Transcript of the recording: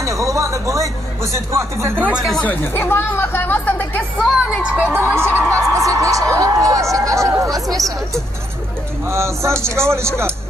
Голова не болить, бо святкувати буде нормально сьогодні. І вам махаємо, у вас там таке сонечко. Я думаю, що від вас посвітлішало на площі, від ваших посмішок. Сашечка, Олечка.